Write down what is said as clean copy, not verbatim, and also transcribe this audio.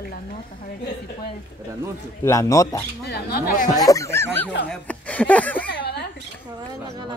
La nota, a ver si puede. El anuncio. La nota. La nota le va a dar. La nota le va a dar.